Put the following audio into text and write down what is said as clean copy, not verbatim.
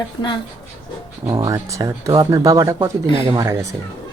না। ও আচ্ছা, তো আপনার বাবাটা কতদিন আগে মারা গেছে?